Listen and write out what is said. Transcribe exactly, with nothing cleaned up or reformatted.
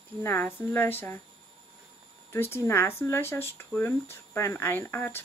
Die Nasenlöcher. Durch die Nasenlöcher strömt beim Einatmen